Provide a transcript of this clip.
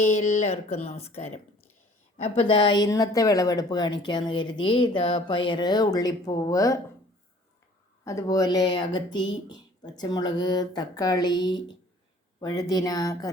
എല്ലാവർക്കും നമസ്കാരം. അപ്പോൾ ഇതാ ഇന്നത്തെ വിളവെടുപ്പ് കാണിക്കാമെന്ന് കരുതി. ഇതാ പയറ്, ഉള്ളിപ്പൂവ്, അതുപോലെ അഗത്തി, പച്ചമുളക്, തക്കാളി, വഴുതിന,